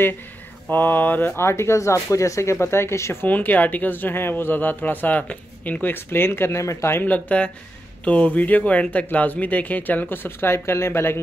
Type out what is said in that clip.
और आर्टिकल्स आपको जैसे कि पता है कि शिफॉन के आर्टिकल्स जो हैं वो ज़्यादा थोड़ा सा इनको एक्सप्लेन करने में टाइम लगता है, तो वीडियो को एंड तक लाजमी देखें। चैनल को सब्सक्राइब कर लें, बेल आइकन।